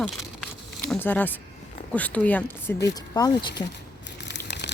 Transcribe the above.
От зараз куштує, сидить палички.